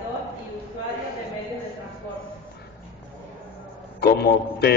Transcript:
Y usuario de medios de transporte. Como.